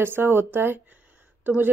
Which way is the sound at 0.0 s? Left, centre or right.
Right.